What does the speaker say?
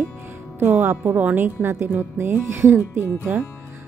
তো আপুর অনেক নাতি নাতনি, তিনটা।